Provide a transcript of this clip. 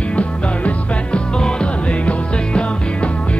No respect for the legal system.